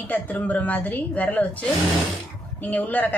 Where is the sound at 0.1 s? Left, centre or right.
Left.